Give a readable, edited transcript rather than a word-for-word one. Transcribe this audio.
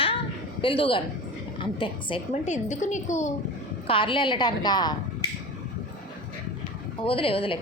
వెళ్దువు కానీ అంత ఎక్సైట్మెంట్ ఎందుకు నీకు? కార్లో వెళ్ళటానికా? వదిలే వదిలే.